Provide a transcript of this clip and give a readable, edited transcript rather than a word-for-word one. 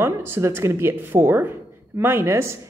So that's going to be at 4, minus